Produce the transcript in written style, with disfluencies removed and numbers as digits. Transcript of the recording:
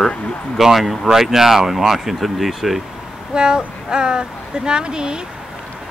Going right now in Washington, D.C.? Well, the nominee